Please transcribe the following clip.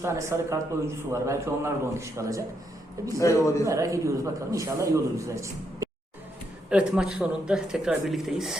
Tane sarı kartlı oyuncusu var. Belki onlar da 10 kişi kalacak. Biz de Evet, olabilir. merak ediyoruz bakalım. İnşallah iyi olur bizler için. Evet, maç sonunda tekrar birlikteyiz.